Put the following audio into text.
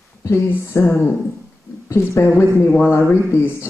Please bear with me while I read these.